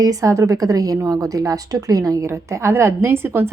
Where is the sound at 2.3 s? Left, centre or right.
Right.